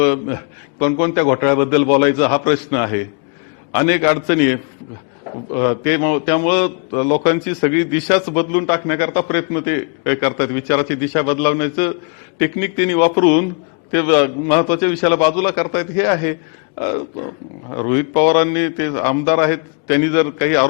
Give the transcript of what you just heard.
कोणकोणत्या घोटाळ्याबद्दल बोलायचं हा प्रश्न आहे. अनेक अडचणी आहे. त्यामुळं लोकांची सगळी दिशाच बदलून टाकण्याकरता प्रयत्न ते करतात. विचाराची दिशा बदलवण्याचं टेक्निक त्यांनी वापरून ते महत्वाच्या विषयाला बाजूला करतायत, हे आहे. रोहित पवारांनी, ते आमदार आहेत, त्यांनी जर काही आरोप